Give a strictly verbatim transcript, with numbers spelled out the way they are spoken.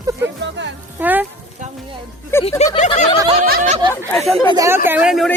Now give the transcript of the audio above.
হ্যাঁ, দাঁড়াও, ক্যামেরা নড়ে।